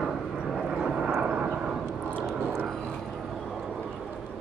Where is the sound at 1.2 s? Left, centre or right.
Right.